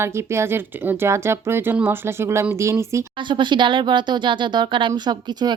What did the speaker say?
আর কি পেঁয়াজের যা যা প্রয়োজন মশলা সেগুলো আমি দিয়ে নিছি। পাশাপাশি ডালের বড়াতেও যা যা দরকার আমি সব কিছু।